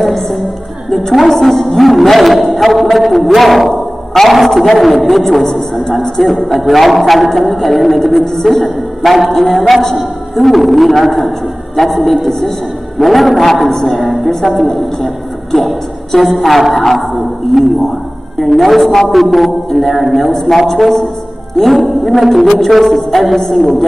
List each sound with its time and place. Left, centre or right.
0.0 s a sound: centre
0.8 s a man's voice: centre
5.4 s a woman's voice: centre
16.2 s a man's voice: centre
18.4 s a man's voice: centre